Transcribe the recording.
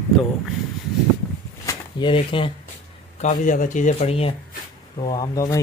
तो ये देखें काफ़ी ज़्यादा चीज़ें पड़ी हैं। तो हम दोनों।